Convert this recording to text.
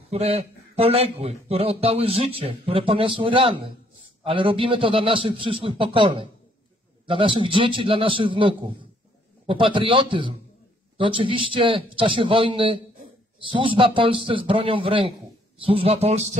Które poległy, które oddały życie, które poniosły rany, ale robimy to dla naszych przyszłych pokoleń, dla naszych dzieci, dla naszych wnuków. Bo patriotyzm to oczywiście w czasie wojny służba Polsce z bronią w ręku, służba Polsce.